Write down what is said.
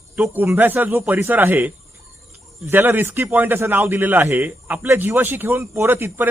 तो कुंभ्याचा जो परिसर आहे, ज्याला रिस्की पॉइंट असं नाव दिलेलं आहे, आपल्या जीवाशी खेळून पोरं तिथपर्यंत.